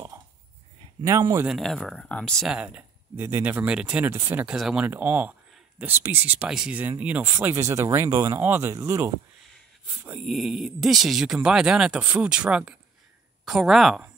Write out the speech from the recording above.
Now more than ever, I'm sad that they never made a Tender Defender because I wanted all the species, spices, and, you know, flavors of the rainbow and all the little dishes you can buy down at the food truck corral.